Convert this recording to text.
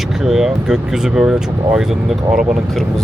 Çıkıyor ya. Gökyüzü böyle çok aydınlık, arabanın kırmızı.